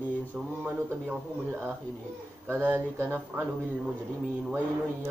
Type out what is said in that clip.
ثم نتبعهم الآخرين. كذلك نفعل بالمجرمين. ويل.